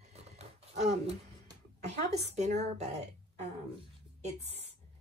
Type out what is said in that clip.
I have a spinner, but it's